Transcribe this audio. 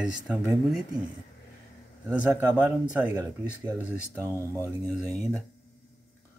Elas estão bem bonitinhas. Elas acabaram de sair, galera, por isso que elas estão molinhas ainda.